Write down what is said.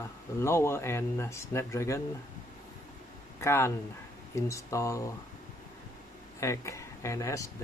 lower end Snapdragon can install EggNS.